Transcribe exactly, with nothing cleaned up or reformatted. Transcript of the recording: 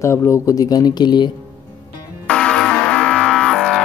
आप लोगों को दिखाने के लिए।